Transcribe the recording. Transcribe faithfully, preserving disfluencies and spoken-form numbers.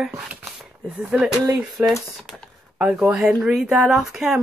This is the little leaflet. I'll go ahead and read that off camera.